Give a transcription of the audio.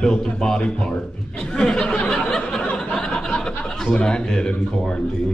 Built a body part. That's what I did in quarantine.